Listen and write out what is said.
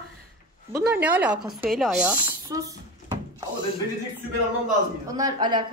Bunlar ne alaka Süheyla ya? Sus. Ama bence direkt suyu ben almam lazım ya. Onlar alakalı.